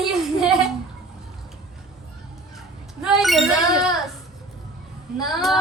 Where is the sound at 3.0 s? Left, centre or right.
Centre.